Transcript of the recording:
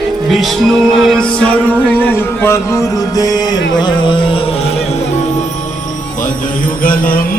Vishnu Swaroop Gurudev पदयुगलं.